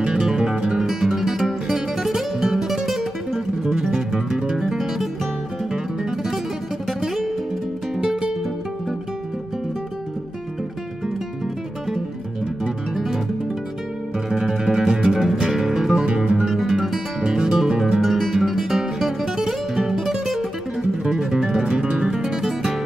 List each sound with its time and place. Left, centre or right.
0.4 s music: centre
8.0 s music: centre
12.9 s guitar: centre
14.3 s music: centre
16.1 s music: right
16.4 s music: centre